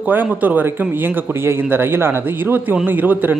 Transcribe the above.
கோயம்புத்தூர் வரைக்கும் இயங்கக்கூடிய இந்த ரயிலானது 21, 22.